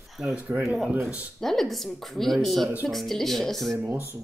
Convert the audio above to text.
That looks great. That looks creamy. Looks delicious. Yeah, cremoso.